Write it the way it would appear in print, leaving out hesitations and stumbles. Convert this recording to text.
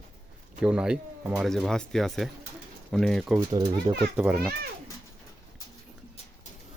কেউ নাই। আমার যে ভাস্তি আছে, উনি কবুতরের ভিডিও করতে পারে না।